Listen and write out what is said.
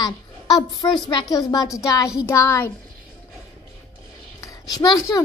Up first, Brachio's about to die. He died. Smash.